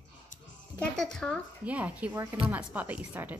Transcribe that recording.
Get the top? Yeah, keep working on that spot that you started.